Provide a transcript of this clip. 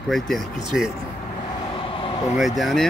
Right there, you can see it. Going right down there.